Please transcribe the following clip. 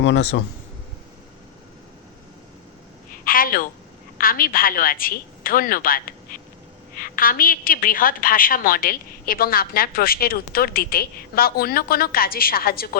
কেমন আছো? হ্যালো, আমি ভালো আছি, ধন্যবাদ। আমি একটি বৃহৎ ভাষা মডেল এবং আপনার প্রশ্নের উত্তর দিতে বা অন্য কোনো কাজে সাহায্য।